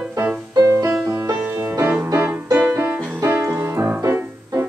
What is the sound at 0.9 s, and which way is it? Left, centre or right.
Music, centre.